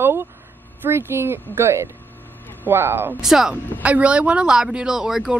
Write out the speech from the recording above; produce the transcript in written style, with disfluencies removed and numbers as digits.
freaking good. Wow. So, I really want a Labradoodle or a Golden